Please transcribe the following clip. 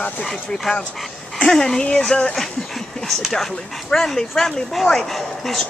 About 53 pounds. And he is a he's a darling, friendly, friendly boy. He's